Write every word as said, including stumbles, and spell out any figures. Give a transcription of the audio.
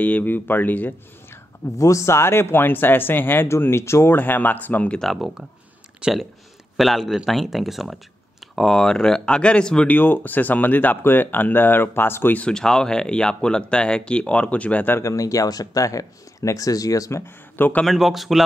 ये भी पढ़ लीजिए। वो सारे पॉइंट्स ऐसे हैं जो निचोड़ है मैक्सिमम किताबों का। चलिए फिलहाल इतना ही, thank you so much. और अगर इस वीडियो से संबंधित आपके अंदर पास कोई सुझाव है या आपको लगता है कि और कुछ बेहतर करने की आवश्यकता है नेक्सस जीएस में, तो कमेंट बॉक्स खुला।